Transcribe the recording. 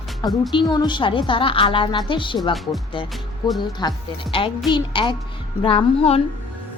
Routine অনুসারে তারা আলারনাথের সেবা করে থাকতেন। একদিন এক ব্রাহ্মণ।